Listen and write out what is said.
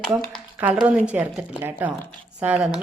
ഇപ്പം കളറൊന്നും ചേർത്തിട്ടില്ല കേട്ടോ. സാധാ.